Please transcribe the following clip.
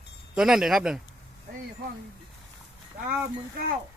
ตัวนั้นเนี่ยครับเนี่ย ไอ้ห้อง 99,000